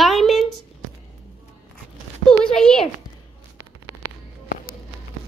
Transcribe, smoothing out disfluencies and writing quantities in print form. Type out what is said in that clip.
Diamonds. Oh, it's right here.